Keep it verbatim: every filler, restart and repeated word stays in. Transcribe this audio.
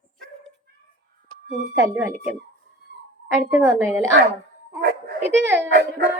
കല്ല് വലിക്കുന്നു. അടുത്തെന്ന് പറഞ്ഞു കഴിഞ്ഞാൽ ആ ഇത് ഒരുപാട്.